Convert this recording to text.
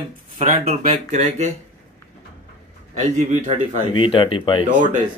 Front और back crack है। LG V35। V35। Dot है।